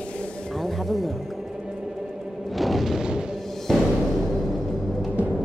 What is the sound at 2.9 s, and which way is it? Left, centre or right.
Music, centre.